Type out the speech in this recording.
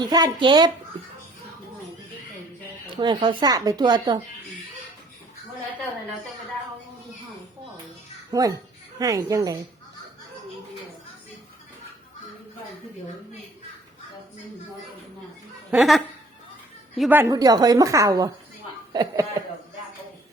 ขี้คร้านเก็บ ให้เขาสะไปทั่วตัว เมื่อแล้วเจ้าแล้วเจ้าไปได้เขา ห้วย ให้จังได๋ อยู่บ้านผู้เดียวเขามาข่าวบ่